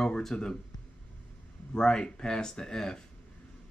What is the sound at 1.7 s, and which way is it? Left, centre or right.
Speech, centre.